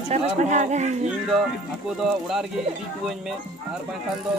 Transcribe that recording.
ᱟᱨᱦᱚᱸ ᱤᱧ ᱫᱚ ᱦᱟᱹᱠᱩ ᱫᱚ ᱚᱲᱟᱜ ᱨᱮᱜᱮ ᱤᱫᱤ ᱦᱚᱴᱚᱣᱟᱹᱧ ᱢᱮ, ᱟᱨ ᱵᱟᱝᱠᱷᱟᱱ ᱫᱚ।